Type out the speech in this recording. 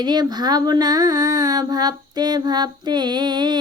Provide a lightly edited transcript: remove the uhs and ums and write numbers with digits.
ভাবনা ভাবতে ভাবতে।